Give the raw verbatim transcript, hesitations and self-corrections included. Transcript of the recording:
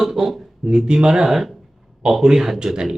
ও নীতিমালার অপরিহার্যতা নিয়ে।